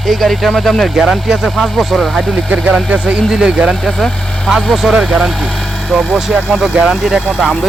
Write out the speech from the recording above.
এই গাড়িটার মধ্যে আপনার গ্যারান্টি আছে 5 বছরের, হাইড্রোলিকের গ্যারান্টি আছে, ইঞ্জিনের গ্যারান্টি আছে 5 বছরের গ্যারান্টি। তো অবশ্যই একমাত্র গ্যারান্টির একমাত্র আমাদের।